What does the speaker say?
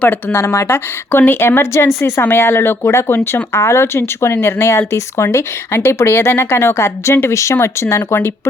పడుతుందన్నమాట. కొన్ని ఎమర్జెన్సీ సమయాలలో కూడా కొంచెం ఆలోచించుకొని నిర్ణయాలు తీసుకోండి. అంటే ఇప్పుడు ఏదైనా కానీ ఒక అర్జెంట్ విషయం వచ్చిందనుకోండి, ఇప్పుడు.